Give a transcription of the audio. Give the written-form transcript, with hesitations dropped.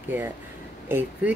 Get a food.